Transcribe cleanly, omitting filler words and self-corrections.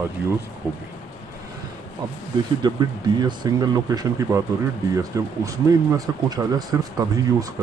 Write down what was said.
Use होगी। अब देखिए, जब भी DS single location की बात हो रही है, DS जब उसमें इनमें से कुछ आ जाए सिर्फ तभी यूज़।